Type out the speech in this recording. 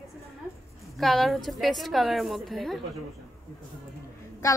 Colour হচ্ছে paste কালারের মধ্যে। হ্যাঁ।